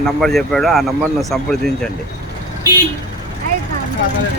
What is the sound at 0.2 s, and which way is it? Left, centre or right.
Speech, centre.